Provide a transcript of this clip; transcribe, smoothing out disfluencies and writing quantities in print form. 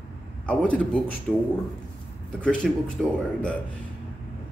I went to the bookstore, the Christian bookstore, the